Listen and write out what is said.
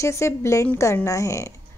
अच्छे से ब्लेंड करना है।